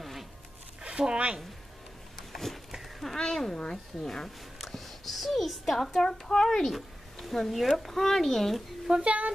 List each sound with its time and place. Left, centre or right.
0.0 s zipper: centre
0.8 s speech: right
2.1 s a sound: centre
3.2 s a child's voice: centre
8.9 s speech: right